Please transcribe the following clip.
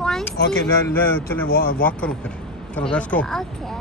Okay, ले चलें, walk करो फिर। चलो, let's go. Okay.